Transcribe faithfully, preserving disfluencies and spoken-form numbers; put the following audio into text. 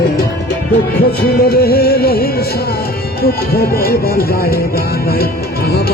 দুঃখ ছিল রে রহিম শাহ, দুঃখ বলবার জায়গা নাই। আমার।